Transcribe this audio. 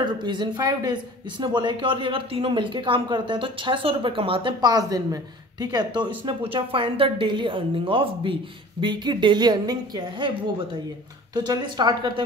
Rupees in 5 days। इसने बोला कि और ये अगर तीनों मिलके काम करते हैं तो 600 रुपये कमाते हैं 5 दिन में, ठीक है। तो इसने पूछा find the daily earning of B, B की डेली अर्निंग क्या है वो बताइए। तो चलिए स्टार्ट करते हैं।